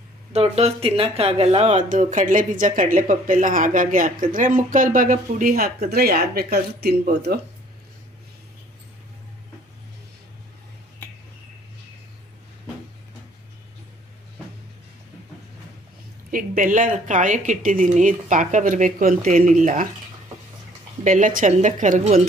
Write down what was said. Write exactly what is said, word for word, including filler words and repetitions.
ದೊಡ್ಡವ್ರು ತಿನ್ನೋಕ್ಕಾಗಲ್ಲ ಅದು. ಕಡಲೆ ಬೀಜ, ಕಡಲೆ ಪಪ್ಪೆಲ್ಲ ಹಾಗಾಗಿ ಹಾಕಿದ್ರೆ, ಮುಕ್ಕಾಲು ಭಾಗ ಪುಡಿ ಹಾಕಿದ್ರೆ ಯಾರು ಬೇಕಾದರೂ ತಿನ್ಬೋದು. ಈಗ ಬೆಲ್ಲ ಕಾಯಕ್ಕಿಟ್ಟಿದ್ದೀನಿ. ಇದು ಪಾಕ ಬರಬೇಕು ಅಂತೇನಿಲ್ಲ. ಬೆಲ್ಲ ಚೆಂದ ಕರಗು ಒಂದು.